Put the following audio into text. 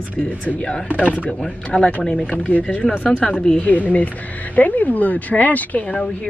Good too, y'all. That was a good one. I like when they make them good because you know sometimes it be a hit and a miss. They need a little trash can over here.